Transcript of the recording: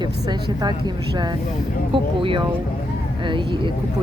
W sensie takim, że kupują.